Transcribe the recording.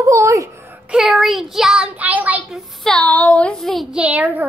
Boy, Carrie jumped. I like so scared her.